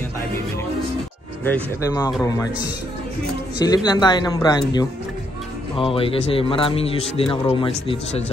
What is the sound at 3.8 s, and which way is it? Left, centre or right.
A man's voice, centre.